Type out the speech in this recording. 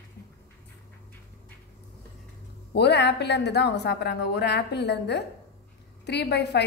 ஒரு ஆப்பிள்லேருந்து தான் அவங்க சாப்பிட்றாங்க. ஒரு ஆப்பிள்லேருந்து 3/5.